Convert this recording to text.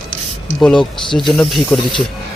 ব্লকসের জন্য ভি করে দিচ্ছি।